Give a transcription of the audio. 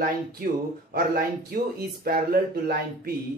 Line Q or line Q is parallel to line P.